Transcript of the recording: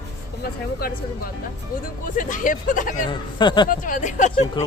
엄마 잘못 가르쳐준 것 같다. 모든 꽃을 다 예쁘다면 엄마 좀 안 돼요. 지금.